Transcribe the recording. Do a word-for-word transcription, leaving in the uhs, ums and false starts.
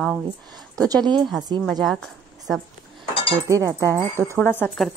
तो चलिए, हंसी मजाक सब होते रहता है, तो थोड़ा सा करते।